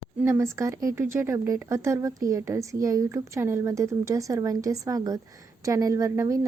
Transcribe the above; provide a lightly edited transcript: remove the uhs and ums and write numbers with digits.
नमस्कार, A to Z update Atharva creators या YouTube चॅनलमध्ये तुमच्या सर्वांचे स्वागत. चॅनलवर नवीन.